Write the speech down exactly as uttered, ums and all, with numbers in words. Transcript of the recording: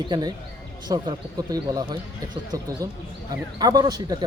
এখানে সরকারের পক্ষ থেকে বলা হয় একশো চোদ্দো জন। আমি আবারও সেটাকে।